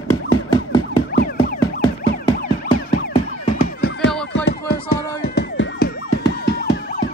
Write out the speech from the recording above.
The Vela Clyde players are out.